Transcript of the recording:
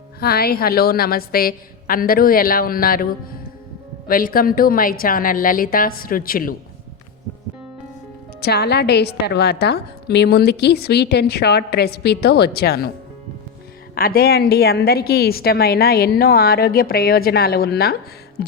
Hi, hello, నమస్తే. అందరూ ఎలా ఉన్నారు? Welcome to my channel Lalitha's రుచులు. చాలా డేస్ తర్వాత మీ ముందుకి sweet and short రెసిపీతో వచ్చాను. అదే అండి, అందరికీ ఇష్టమైన ఎన్నో ఆరోగ్య ప్రయోజనాలు ఉన్న.